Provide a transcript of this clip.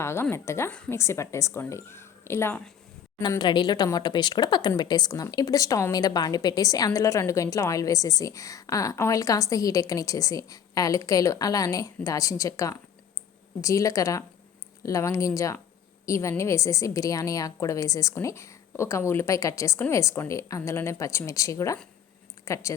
బాగా మెత్తగా మిక్సీ పట్టేసుకోండి. ఇలా మనం రెడీలో టమాటో పేస్ట్ కూడా పక్కన పెట్టేసుకుందాం. ఇప్పుడు స్టవ్ మీద బాండి పెట్టేసి అందులో 2 గంటల ఆయిల్ వేసేసి, ఆయిల్ కాస్త హీట్ ఎక్కనిచ్చేసి యాలక్కాయలు, అలానే దాల్చిన చెక్క, జీలకర్ర, లవంగింజ ఇవన్నీ వేసేసి బిర్యానీ ఆకు కూడా వేసేసుకుని ఒక ఉల్లిపాయ కట్ చేసుకుని వేసుకోండి. అందులోనే పచ్చిమిర్చి కూడా కట్ చేసి.